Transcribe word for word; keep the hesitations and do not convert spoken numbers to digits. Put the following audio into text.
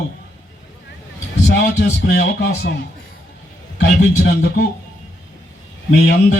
సేవ చేసుకునే అవకాశం కల్పించినందుకు మీ అందరి.